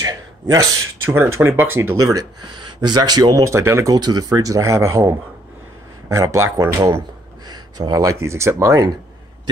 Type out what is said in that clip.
Yes, 220 bucks and he delivered it. This is actually almost identical to the fridge that I have at home. I had a black one at home. So I like these, except mine.